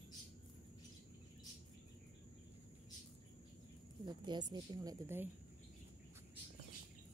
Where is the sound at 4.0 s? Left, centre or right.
Centre.